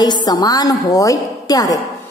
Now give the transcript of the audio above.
સમાન હોય ત્યારે.